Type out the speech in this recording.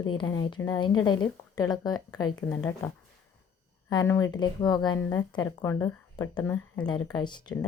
തീരാനായിട്ടുണ്ട്. അതിന്റെ ഇടയിൽ കുട്ടികളൊക്കെ കഴിക്കുന്നുണ്ട് കേട്ടോ. കാരണം വീട്ടിലേക്ക് പോകാനുള്ള തിരക്കുകൊണ്ട് പെട്ടെന്ന് എല്ലാവരും കഴിച്ചിട്ടുണ്ട്.